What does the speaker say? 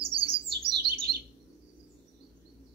(no speech)